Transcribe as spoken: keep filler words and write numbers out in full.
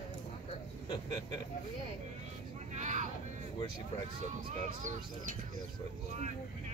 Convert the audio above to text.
Soccer. Every day. Where she practice up in Scottsdale or something? Yeah, that's what I thought.